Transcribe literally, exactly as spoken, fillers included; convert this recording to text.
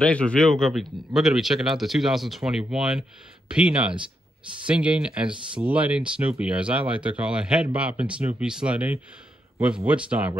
Today's review, we're gonna be we're gonna be checking out the two thousand twenty-one Peanuts Singing and Sledding Snoopy, or as I like to call it, Head Bopping Snoopy Sledding with Woodstock.